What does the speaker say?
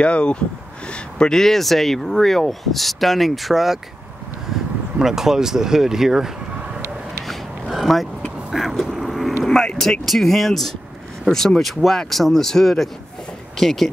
Go. But it is a real stunning truck. I'm going to close the hood here. Might take two hands. There's so much wax on this hood, I can't get